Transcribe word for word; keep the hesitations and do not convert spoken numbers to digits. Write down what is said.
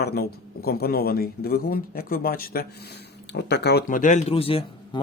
Гарно укомпонований двигун, як ви бачите. От така от модель, друзі.